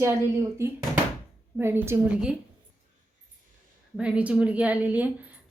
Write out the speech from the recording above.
आलेली होती बहिणीची मुलगी आलेली आहे.